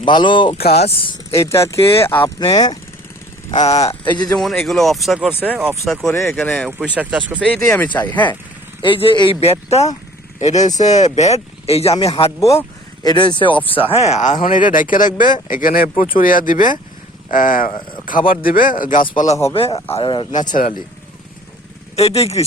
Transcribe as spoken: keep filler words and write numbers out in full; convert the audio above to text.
ভালো কাজ। এটাকে আপনি আহ, এই যে যেমন এগুলো অফসা করছে, অফসা করে এখানে পুঁইশাক চাষ করছে, এইটাই আমি চাই। হ্যাঁ, এই যে এই বেডটা, এটা হচ্ছে বেড, এই যে আমি হাঁটবো, এটা হচ্ছে অফসা। হ্যাঁ, এখন এটা ডাইকে রাখবে, এখানে প্রচুর ইয়া দিবে, আহ, খাবার দিবে, গাছপালা হবে আর ন্যাচারালি। এটাই কৃষি।